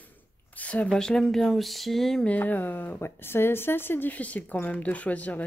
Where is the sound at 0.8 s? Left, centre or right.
Centre.